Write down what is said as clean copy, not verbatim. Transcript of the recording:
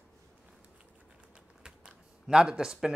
Now that the spinach